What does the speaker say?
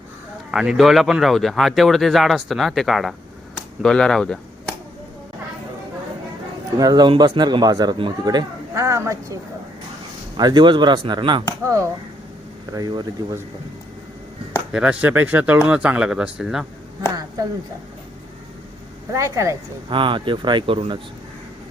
आणि डोला पण राहू द्या. हां, तेवढं ते जाड असतं ना, ते काढा, डोला राहू द्या. तुम्ही आता जाऊन बसणार का बाजारात मग तिकडे? हा, मच्छी. आज दिवसभर असणार ना? हो. रविवारी दिवसभर. हे रश्श्यापेक्षा तळूनच चांगलं लागत असतील ना? हा, तळून चांगलं फ्राय करायचे. हां, ते फ्राय करूनच.